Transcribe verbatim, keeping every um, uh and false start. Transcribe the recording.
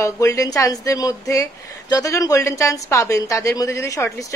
Golden চান্সদের মধ্যে যতজন golden chance পাবেন তাদের মধ্যে যদি শর্টলিস্টেড।